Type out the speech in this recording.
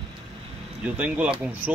Yo tengo la consola.